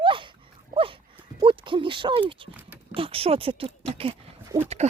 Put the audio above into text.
Ой, ой, утки мішають. Так, що це тут таке? Утка.